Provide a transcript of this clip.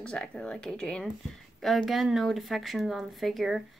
Exactly like AJ. And again, no defections on the figure.